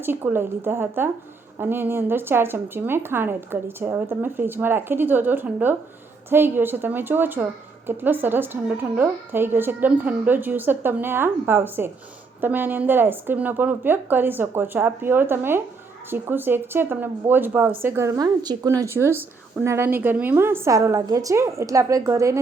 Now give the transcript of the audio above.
ચીકુ લઈ લીધા હતા અને એની અંદર 4 ચમચી મેં ખાંડ એડ કરી છે. હવે તમે ફ્રીજમાં રાખી દીધો તો ઠંડો થઈ ગયો છે. તમે જુઓ છો કેટલો સરસ ઠંડો ઠંડો થઈ ગયો છે. એકદમ ઠંડો જ્યુસ જ તમને આ ભાવશે. તમે આની અંદર આઈસ્ક્રીમનો પણ ઉપયોગ કરી શકો છો. આ પ્યોર તમે ચીકુ શેક છે, તમને બહુ જ ભાવશે. ઘરમાં ચીકુનો જ્યુસ ઉનાળાની ગરમીમાં સારો લાગે છે, એટલે આપણે ઘરે.